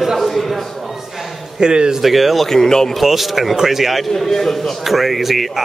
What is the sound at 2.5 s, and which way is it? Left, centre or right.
Speech, centre.